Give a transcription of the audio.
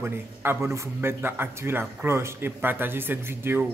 Abonnez-vous maintenant, activez la cloche et partagez cette vidéo.